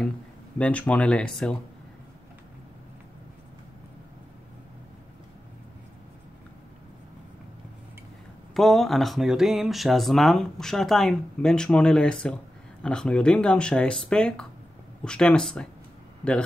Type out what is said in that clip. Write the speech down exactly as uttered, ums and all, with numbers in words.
בין שמונה לעשר. פה אנחנו יודעים שהזמן הוא שעתיים, בין שמונה לעשר. אנחנו יודעים גם שההספק הוא שתים עשרה. דרך